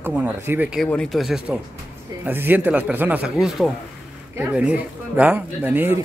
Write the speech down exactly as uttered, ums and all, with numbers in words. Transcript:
Cómo nos recibe, qué bonito es esto. Sí. Así sienten las personas a gusto de venir, ¿verdad? Venir.